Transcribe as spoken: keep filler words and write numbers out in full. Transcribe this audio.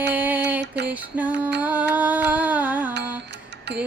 Krishna.